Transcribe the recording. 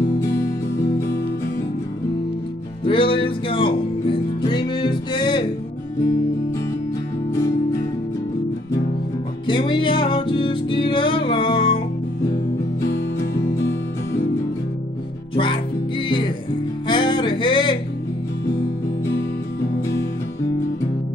Thrill is gone and the dream is dead. Why can't we all just get along? Try to forget how to hate.